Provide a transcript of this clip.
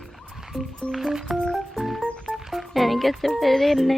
อันนี้ก็จะไปเล่นใน